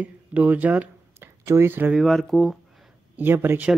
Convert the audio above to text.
2024 रविवार को यह परीक्षा।